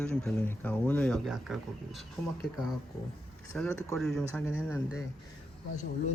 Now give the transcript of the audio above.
좀 별로니까 오늘 여기 아까 거기 슈퍼마켓 가갖고 샐러드 거리를 좀 사긴 했는데 맛이.